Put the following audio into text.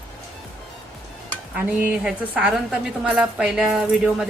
आणि ह्याचं सारण तर मी तुम्हाला पहिल्या व्हिडिओमध्ये.